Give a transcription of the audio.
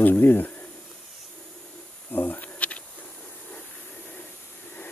Сбрили.